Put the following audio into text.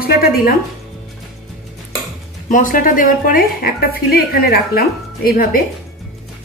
মশলাটা দিলাম। মশলাটা দেওয়ার পরে একটা ফিলে এখানে রাখলাম এইভাবে।